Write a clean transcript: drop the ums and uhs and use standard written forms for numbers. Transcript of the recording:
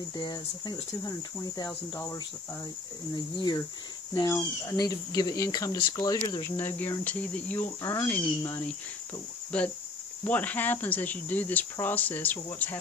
Debts. I think it was $220,000 in a year. Now, I need to give an income disclosure. There's no guarantee that you'll earn any money. But what happens as you do this process, or what's happened